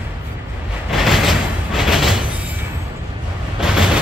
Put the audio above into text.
(no speech)